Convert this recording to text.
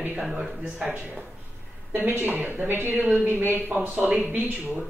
Be converted this high chair. The material will be made from solid beech wood.